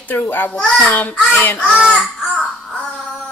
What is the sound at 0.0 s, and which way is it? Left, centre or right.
A child's voice, left.